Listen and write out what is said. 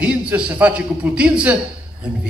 Se face cu putință în